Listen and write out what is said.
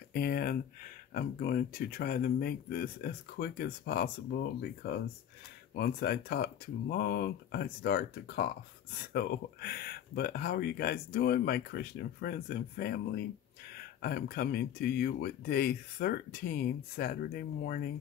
And I'm going to try to make this as quick as possible because once I talk too long, I start to cough. But how are you guys doing, my Christian friends and family? I'm coming to you with day 13, Saturday morning.